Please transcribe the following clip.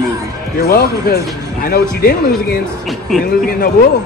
You're welcome, because I know what you didn't lose against. You didn't lose against no bull.